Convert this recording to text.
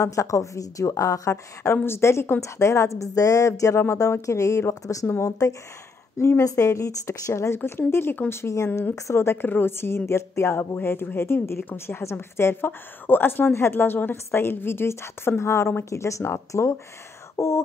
نتلاقاو في فيديو آخر. راه موجده لكم تحضيرات بزاف ديال رمضان، ولكن غير الوقت باش نمونطي اللي ما ساليتش داكشي علاش قلت ندير لكم شوية نكسروا داك الروتين ديال الطياب وهادي وهادي، وندير لكم شي حاجة مختلفة. واصلا هاد la journée خصها الفيديو يتحط في النهار وما كاينلاش نعطلوه.